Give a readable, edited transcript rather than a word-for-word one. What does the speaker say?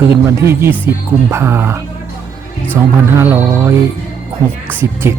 คืนวันที่ 20 กุมภา 2567